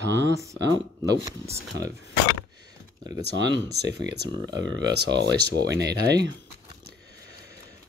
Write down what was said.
Path. Oh, nope. It's kind of not a good sign. Let's see if we can get some a reverse holo at least to what we need, hey?